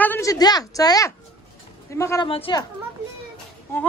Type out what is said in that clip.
ཁ་ཙམ་ཞིག་དེ་ཨ་ཙ་ཡ། དེ་མ་ཁ་ར་མ་ཅི་ཡ།